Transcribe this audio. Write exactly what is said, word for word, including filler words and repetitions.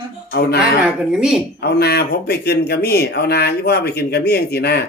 เอานา หน้ากันก็มี เอานาผมไปขึ้นก็มีเอานาอีพ่อไปขึ้นก็มีจังซี่นะ